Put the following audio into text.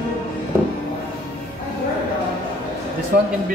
This one can be